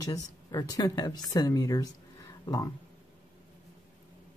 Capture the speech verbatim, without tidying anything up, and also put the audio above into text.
Inches or two and a half centimeters long.